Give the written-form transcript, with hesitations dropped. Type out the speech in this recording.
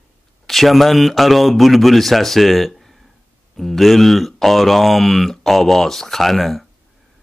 Chaman aro bulbul sasi, dil orom ovoz qani?